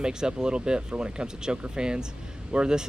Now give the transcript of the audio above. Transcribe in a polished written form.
Makes up a little bit for when it comes to choker fans, where this